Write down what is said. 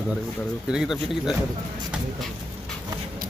Tarik, tarik. Pila kita, pila kita.